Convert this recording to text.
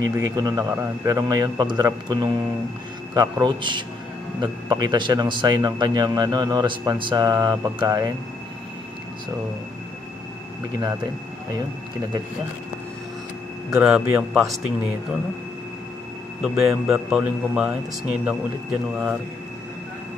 Binibigay ko nung nakaraan. Pero ngayon, pag drop ko nung cockroach, nagpakita siya ng sign ng kanyang response sa pagkain. So, bigyan natin. Ayun, kinagat niya. Grabe ang fasting nito, no? November pa uling kumain, tapos ngayon lang ulit January.